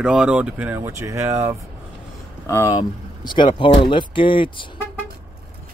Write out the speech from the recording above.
Auto, depending on what you have. It's got a power lift gate.